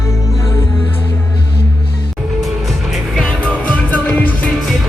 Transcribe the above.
Нехай вогонь залишить.